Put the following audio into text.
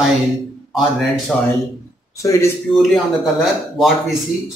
Or red soil. So it is purely on the color what we see.